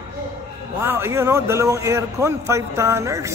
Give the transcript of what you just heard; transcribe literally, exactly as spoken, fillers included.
Wow, ayun oh, dalawang aircon, five tonners.